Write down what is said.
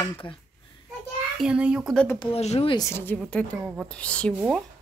И она ее куда-то положила, и среди вот этого вот всего.